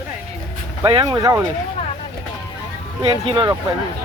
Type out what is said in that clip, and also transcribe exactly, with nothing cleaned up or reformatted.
ไปยังไม่เศร้านี่ ไม่เห็นขี่รถออกไป